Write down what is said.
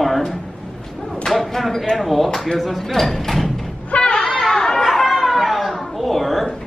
What kind of animal gives us milk? Cow. Cow or